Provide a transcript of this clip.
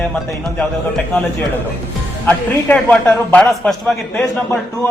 ಮತ್ತೆ ಇನ್ನೊಂದು ಯಾವ್ದಾವ್ದೋ ಟೆಕ್ನಾಲಜಿ ಹೇಳಿದ್ರು. ಆ ಟ್ರೀಟೆಡ್ ವಾಟರ್ ಬಹಳ ಸ್ಪಷ್ಟವಾಗಿ ಪೇಜ್ ನಂಬರ್ 2.